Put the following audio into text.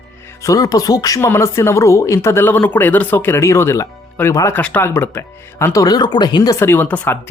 ಸ್ವಲ್ಪ ಸೂಕ್ಷ್ಮ ಮನಸ್ಸಿನವರು ಇಂಥದ್ದೆಲ್ಲವನ್ನು ಕೂಡ ಎದುರಿಸೋಕೆ ರೆಡಿ ಇರೋದಿಲ್ಲ, ಅವರಿಗೆ ಬಹಳ ಕಷ್ಟ ಆಗ್ಬಿಡುತ್ತೆ. ಅಂಥವರೆಲ್ಲರೂ ಕೂಡ ಹಿಂದೆ ಸರಿಯುವಂಥ ಸಾಧ್ಯತೆ.